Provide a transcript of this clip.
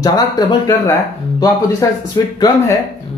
ज़्यादा ट्रेवल कर रहा है तो आपको जिसका स्पीड कम है।